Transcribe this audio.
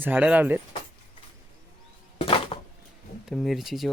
झाडं लावलेत, तर मिरचीचे.